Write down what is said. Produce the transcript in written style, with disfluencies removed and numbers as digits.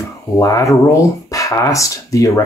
Lateral past the